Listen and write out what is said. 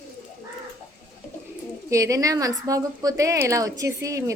ఏదైనా మనసు బాగోకపోతే ఇలా వచ్చేసి మీ.